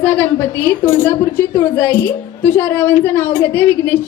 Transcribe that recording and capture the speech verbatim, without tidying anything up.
गणपती, तुळजापूरची तुळजाई, तुषाररावांचं नाव घेते विघ्नेश.